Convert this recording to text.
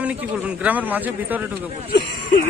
আপনি কি বলবেন, গ্রামের মাঝে ভিতরে ঢুকে পড়ছে?